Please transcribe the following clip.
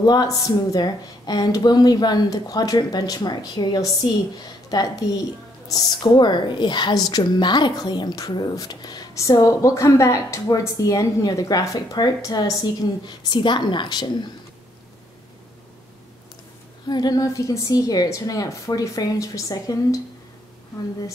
A lot smoother, and when we run the Quadrant benchmark here, you'll see that the score, it has dramatically improved. So we'll come back towards the end near the graphic part so you can see that in action. I don't know if you can see here, it's running at 40 frames per second on this.